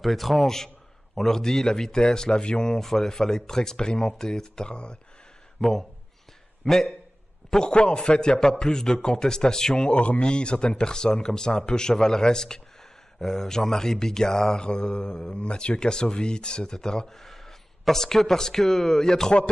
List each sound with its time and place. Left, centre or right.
0.0 s a man's voice: centre; by 4.9 s left
5.6 s a man's voice: centre
7.5 s a man's voice: left